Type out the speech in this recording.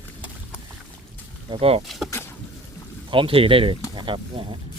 แล้วก็ พร้อมเทได้เลยนะครับเนี่ยฮะ